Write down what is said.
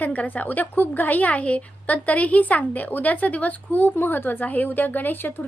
करायचा. उद्या खूप घाई आहे, पण तरीही सांगते, उद्याचा दिवस खूप महत्त्वाचा आहे. उद्या गणेश चतुर्थी.